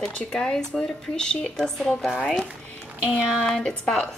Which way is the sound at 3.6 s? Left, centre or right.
Centre.